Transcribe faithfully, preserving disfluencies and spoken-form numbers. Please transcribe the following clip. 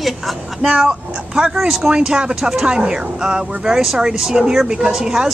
Yeah. Now, Parker is going to have a tough time here. Uh, we're very sorry to see him here because he has